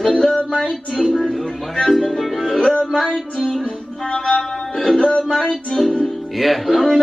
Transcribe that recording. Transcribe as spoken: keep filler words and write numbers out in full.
I love my team. Love my team. I love my team. Yeah.